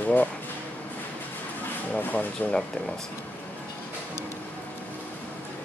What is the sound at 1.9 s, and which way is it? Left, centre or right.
Speech, left.